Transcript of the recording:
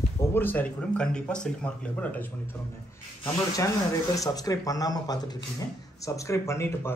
ஒவ்வொரு சாரீ கூடயும் கண்டிப்பாக silk mark label attach பண்ணி தரோங்க. நம்மளோட சேனல் நிறைய பேர் சப்ஸ்கிரைப் பண்ணாமல் பார்த்துட்டு இருக்கீங்க. சப்ஸ்கிரைப் பண்ணிட்டு பாருங்க.